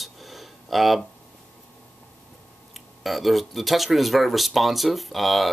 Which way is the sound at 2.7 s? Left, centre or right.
Centre.